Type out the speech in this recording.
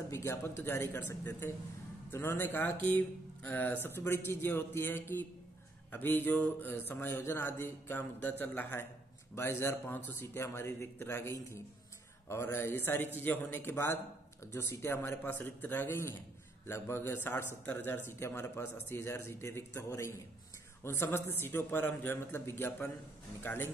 विज्ञापन तो जारी कर सकते थे। तो उन्होंने कहा कि सबसे बड़ी चीज़ ये होती है कि अभी जो समायोजन आदि का मुद्दा चल रहा है, 22,500 सीटें हमारी रिक्त रह गई थी और ये सारी चीज़ें होने के बाद जो सीटें हमारे पास रिक्त रह गई हैं, लगभग 60-70 हज़ार सीटें हमारे पास, 80,000 सीटें रिक्त हो रही हैं, उन समस्त सीटों पर हम जो है मतलब विज्ञापन निकालेंगे।